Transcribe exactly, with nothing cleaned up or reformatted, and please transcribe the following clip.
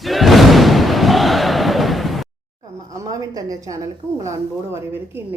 அம்மா அம்மாவின் தஞ்சை சேனலுக்கு உங்களை அன்போடு வரவேற்க. இன்னைக்கு.